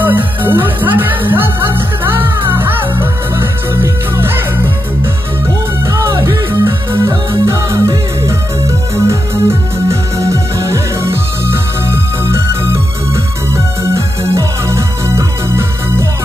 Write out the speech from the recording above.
웃으면서 삽시다. 홍다희, 홍다희.